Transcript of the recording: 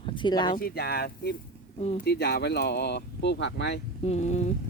ผักชีลาว ฉีดยาที่ ฉีดยาไว้รอปลูกผักไหม อืม